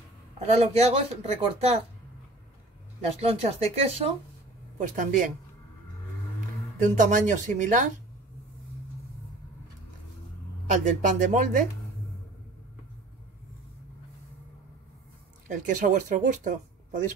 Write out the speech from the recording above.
Ahora lo que hago es recortar las lonchas de queso, pues también de un tamaño similar al del pan de molde. El queso a vuestro gusto. Podéis